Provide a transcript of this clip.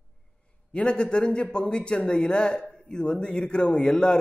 எனக்கு தெரிஞ்ச பங்குச்சந்தையில் இது வந்து இருக்கிறவங்க எல்லாருக்கும்.